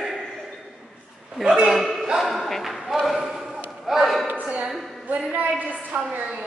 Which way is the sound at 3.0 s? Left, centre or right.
Centre.